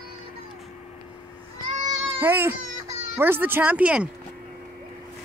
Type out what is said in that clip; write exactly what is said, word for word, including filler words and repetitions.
Hey, where's the champion?